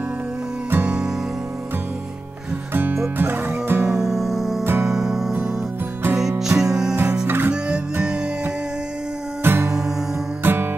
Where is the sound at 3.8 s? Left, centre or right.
Centre.